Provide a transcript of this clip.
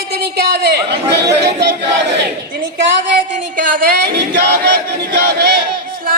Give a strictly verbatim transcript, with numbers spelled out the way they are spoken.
திணிக்காதே, திணிக்காதே, திணிக்காதே, திணிக்காதே, திணிக்காதே.